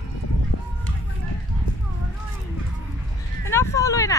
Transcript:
They're not following.